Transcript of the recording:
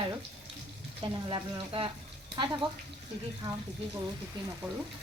আৰু তেনেহ'লে আপোনালোকে চাই থাকক কি কি খাওঁ, কি কি কৰোঁ, কি কি নকৰোঁ।